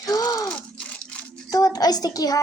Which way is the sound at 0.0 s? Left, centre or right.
Left.